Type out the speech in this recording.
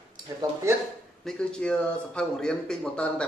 ហើយបន្តមកទៀតនេះគឺជាសៀវភៅបង្រៀនពី motor តែ